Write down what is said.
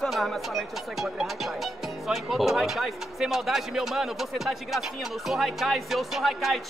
Mas somente eu só encontro Haikaiss. Só encontro Haikaiss, sem maldade, meu mano, você tá de gracinha. Não sou Haikaiss, eu sou Haikite.